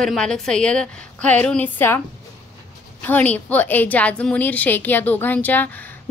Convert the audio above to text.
घरमालक सय्यद खैरुनिस्सा हनीफ व एजाज मुनीर शेख या दोघांच्या.